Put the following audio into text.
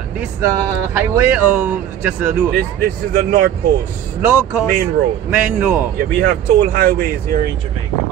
This highway or just a road? This is the North Coast. Local main road. Main road. Yeah, we have toll highways here in Jamaica.